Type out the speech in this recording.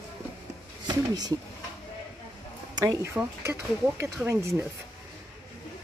Celui-ci. Et ils font 4,99 €.